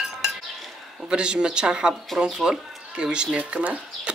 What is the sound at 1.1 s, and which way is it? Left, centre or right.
Speech, centre.